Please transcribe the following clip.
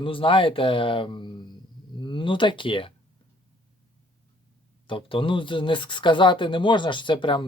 Ну, знаєте, ну таке. Тобто, ну, не сказати не можна, що це прям.